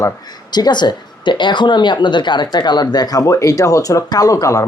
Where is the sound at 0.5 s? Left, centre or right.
Left.